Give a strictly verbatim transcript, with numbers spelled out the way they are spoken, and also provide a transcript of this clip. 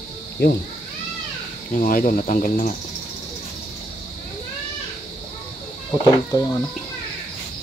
Yun. Yun mga idol, natanggal na nga. Putol to yung ano.